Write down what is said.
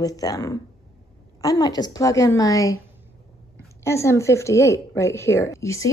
With them. I might just plug in my SM58 right here. You see,